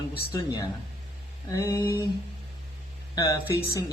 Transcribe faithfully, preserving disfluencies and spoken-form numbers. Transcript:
Gusto niya ay uh, facing.